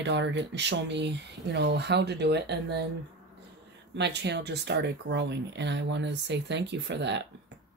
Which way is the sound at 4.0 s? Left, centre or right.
Right.